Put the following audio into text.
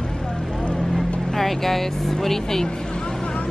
All right, guys, what do you think?